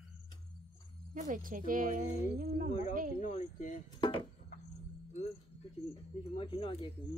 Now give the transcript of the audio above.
Nó phải chế chế nhưng nó mất đi. Ừ, cái chỉ mới chỉ nói về cũng.